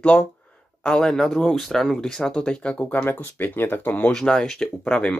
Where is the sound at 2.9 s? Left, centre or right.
Left.